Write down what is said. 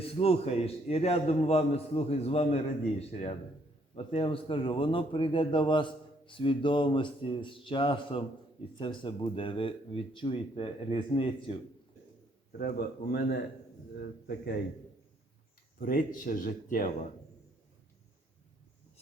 Слухаєш, і рядом вами слухаєш, з вами радієш рядом. От я вам скажу, воно прийде до вас в свідомості з часом, і це все буде. Ви відчуєте різницю. Треба, у мене така притча життєва.